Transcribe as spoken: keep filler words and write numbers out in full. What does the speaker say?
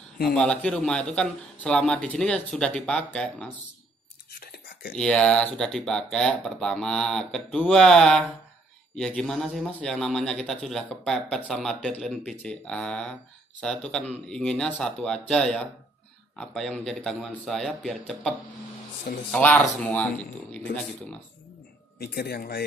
Hmm. Apalagi rumah itu kan selama di sini sudah dipakai, Mas. Sudah dipakai. Iya, sudah dipakai pertama. Kedua, ya gimana sih Mas, yang namanya kita sudah kepepet sama deadline B C A. Saya tuh kan inginnya satu aja ya. Apa yang menjadi tanggungan saya biar cepet Selesai. Kelar semua gitu. Intinya gitu Mas. Mikir yang lain.